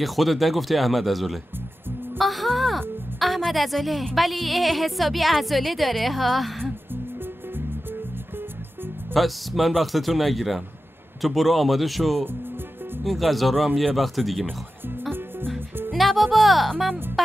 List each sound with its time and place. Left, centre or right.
0.0 s a woman's voice: centre
2.1 s music: centre
3.2 s a sound: centre
4.1 s a woman's voice: centre
9.1 s a woman's voice: centre
15.9 s speech: centre